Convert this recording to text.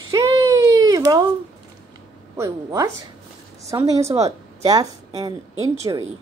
Shee, bro. Wait, what? Something is about death and injury.